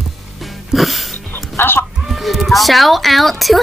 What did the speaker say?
That's Shout out to